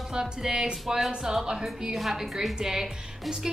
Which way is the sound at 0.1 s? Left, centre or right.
Centre.